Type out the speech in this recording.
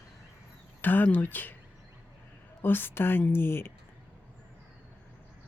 Тануть останні.